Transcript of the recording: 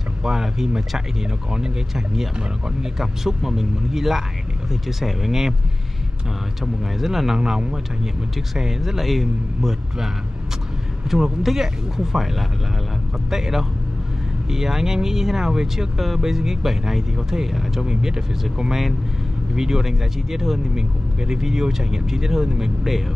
Chẳng qua là khi mà chạy thì nó có những cái trải nghiệm và nó có những cái cảm xúc mà mình muốn ghi lại để có thể chia sẻ với anh em. Trong một ngày rất là nắng nóng và trải nghiệm một chiếc xe rất là êm mượt và nói chung là cũng thích ấy, cũng không phải là quá tệ đâu. Thì anh em nghĩ như thế nào về chiếc Beijing X7 này thì có thể cho mình biết ở phía dưới comment. Video đánh giá chi tiết hơn thì mình cũng, cái video trải nghiệm chi tiết hơn thì mình cũng để ở